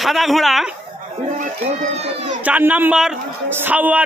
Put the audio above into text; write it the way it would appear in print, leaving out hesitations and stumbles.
সাদা ঘোড়া 4 number sour.